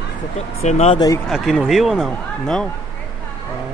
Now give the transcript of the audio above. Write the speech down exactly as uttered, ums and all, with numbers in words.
Você nada aí aqui no Rio ou não? Não?